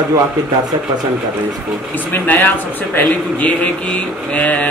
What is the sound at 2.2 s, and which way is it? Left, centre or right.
Speech, left.